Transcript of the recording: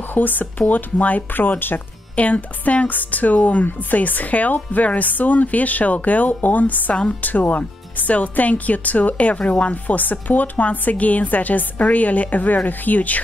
who support my project. And thanks to this help, very soon we shall go on some tour. So thank you to everyone for support once again. That is really a very huge